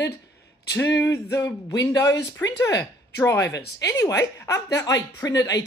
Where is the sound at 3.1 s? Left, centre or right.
Left.